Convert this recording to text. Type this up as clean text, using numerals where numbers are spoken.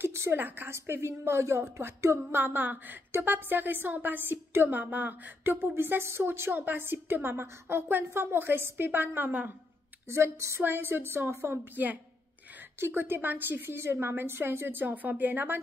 Kit so lakaz, pe vinn marye ar twa, to mama. To pa bizin res anba zip to mama. To pou bizin sorti anba zip to mama. Ankor enn fwa, mo respe bann mama. Zot swagn zot zanfan bien. Ki kote bann tifi, zot mama inn swagn zot zanfan bien. Ena bann